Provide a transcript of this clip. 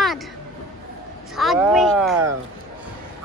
Hard. Hard brick. Wow.